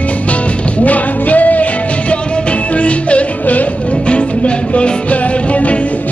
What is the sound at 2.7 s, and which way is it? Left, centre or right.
Music, left.